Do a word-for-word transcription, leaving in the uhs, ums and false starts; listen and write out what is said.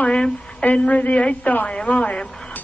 I am Henry the Eighth, I am, I am.